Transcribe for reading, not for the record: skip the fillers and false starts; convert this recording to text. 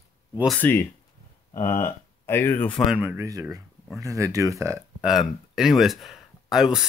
We'll see. I gotta go find my razor. What did I do with that? Anyways, I will